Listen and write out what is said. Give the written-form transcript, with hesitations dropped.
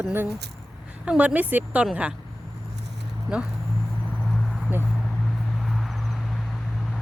นหนึ่ง ทั้งหมดมี 10 ต้นค่ะ เนาะ นี่